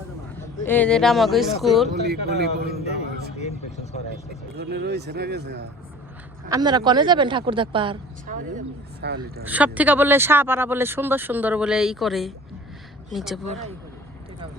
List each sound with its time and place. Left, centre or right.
0.3 s speech: centre
1.9 s speech: right
4.5 s speech: right
6.5 s a woman's voice: centre; by 9.4 s right
9.4 s speech: centre